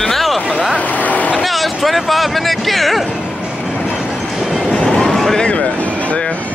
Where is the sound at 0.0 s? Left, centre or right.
Centre.